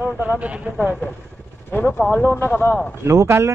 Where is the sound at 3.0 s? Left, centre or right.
Right.